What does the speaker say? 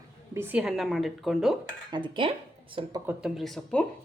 ಬಿಸಿ ಅನ್ನ ಮಾಡಿಟ್ಕೊಂಡು ಅದಕ್ಕೆ ಸ್ವಲ್ಪ ಕೊತ್ತಂಬರಿ ಸೊಪ್ಪು.